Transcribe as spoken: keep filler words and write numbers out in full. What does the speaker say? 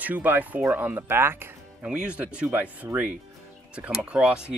two by four on the back, and we used a two by three to come across here.